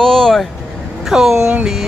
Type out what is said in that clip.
Boy, Coney.